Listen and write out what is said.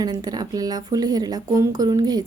नंतर आपल्याला फुल हेअरला कोंब करून घ्यायचं.